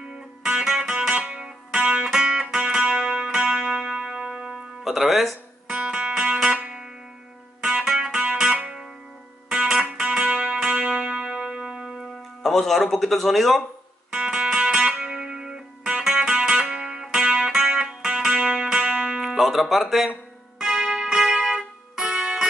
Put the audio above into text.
Otra vez. Vamos a bajar un poquito el sonido. La otra parte.